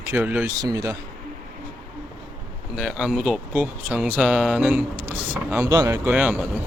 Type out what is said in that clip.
이렇게 열려 있습니다. 네, 아무도 없고 장사는 아무도 안 할 거예요, 아마도.